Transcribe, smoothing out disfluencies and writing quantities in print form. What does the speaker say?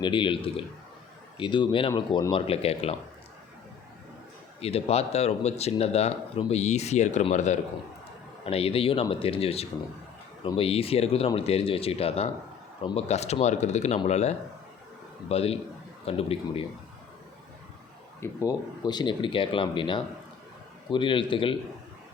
நெடில் எழுத்துக்கள். இதுவுமே நம்மளுக்கு 1 மார்க்கில் கேட்கலாம். இதை பார்த்தா ரொம்ப சின்னதாக ரொம்ப ஈஸியாக இருக்கிற மாதிரி தான் இருக்கும். ஆனால் இதையும் நம்ம தெரிஞ்சு வச்சுக்கணும். ரொம்ப ஈஸியாக இருக்கிறது நம்மளுக்கு தெரிஞ்சு வச்சுக்கிட்டா தான் ரொம்ப கஷ்டமாக இருக்கிறதுக்கு நம்மளால் பதில் கண்டுபிடிக்க முடியும். இப்போது கொஷின் எப்படி கேட்கலாம் அப்படின்னா, குறில் எழுத்துக்கள்.